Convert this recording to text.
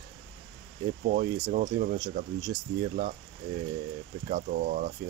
E poi il secondo tempo abbiamo cercato di gestirla e peccato alla fine.